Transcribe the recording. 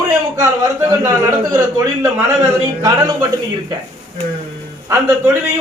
3.75 வருஷங்கள் நான் நடத்துகிற தொழில மனவேதனையும் கடனும் பட்டு நீ இருக்க. அந்த தொழிலையும்.